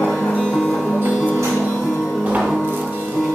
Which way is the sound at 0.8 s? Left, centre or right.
Right.